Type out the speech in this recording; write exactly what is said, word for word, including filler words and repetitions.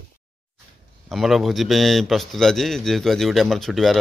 ଆମର ଭୋଜି ପାଇଁ ପ୍ରସ୍ତୁତ ଆଜି, ଯେହେତୁ ଆଜି ଗୋଟେ ଆମର ଛୁଟି ବାର।